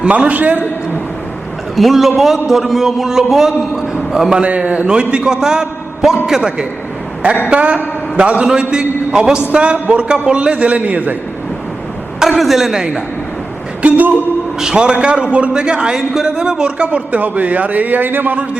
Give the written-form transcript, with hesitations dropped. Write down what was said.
মানুষের মূল্যবোধ, ধর্মীয় মূল্যবোধ, মানে নৈতিকতার পক্ষে থাকে। একটা রাজনৈতিক অবস্থা বোরকা পরলে জেলে নিয়ে যায়, আরেকটা জেলে নেয় না। কিন্তু সরকার উপর থেকে আইন করে দেবে বোরকা পরতে হবে, আর এই আইনে মানুষ।